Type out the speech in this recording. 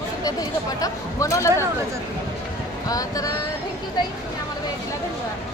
ते दही धपाटा बनवला जातो. तर thank you ताई, तुम्ही आम्हाला वेळ दिला, धन्यवाद.